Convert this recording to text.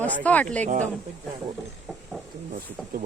मस्त वाटलं एकदम. असं तिथे.